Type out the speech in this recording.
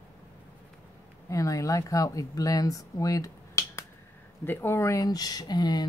And I like how it blends with the orange and